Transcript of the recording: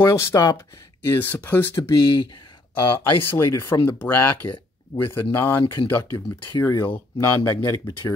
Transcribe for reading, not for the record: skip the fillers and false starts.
Coil stop is supposed to be isolated from the bracket with a non-conductive material, non-magnetic material.